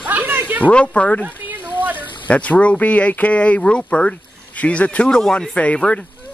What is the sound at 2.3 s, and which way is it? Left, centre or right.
Speech, left.